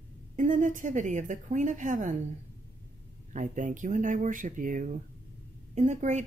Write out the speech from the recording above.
In the Nativity of the Queen of Heaven, I thank you and I worship you. In the great